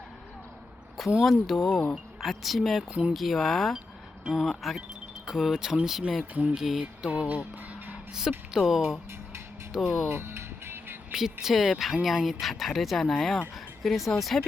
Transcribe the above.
공원도 아침의 공기와 그 점심의 공기, 또 습도, 또 빛의 방향이 다 다르잖아요. 그래서 새벽